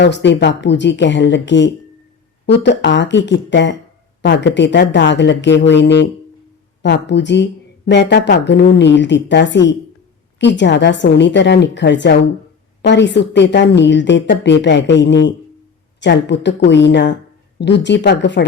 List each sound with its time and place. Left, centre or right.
0.0 s a woman's voice: left